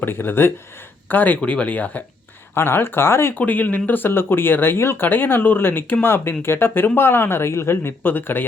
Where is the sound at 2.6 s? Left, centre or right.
Left.